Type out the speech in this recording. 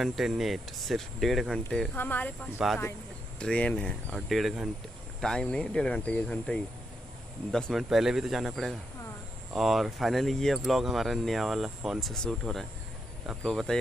घंटे नेट, सिर्फ 1.5 घंटे हमारे पास बाद टाइम है। ट्रेन है और 1.5 घंटे टाइम नहीं, 1.5 घंटे, ये घंटे ही 10 मिनट पहले भी तो जाना पड़ेगा। हाँ। और फाइनली ये व्लॉग हमारा नया वाला फ़ोन से शूट हो रहा है। तो आप लोग बताइए।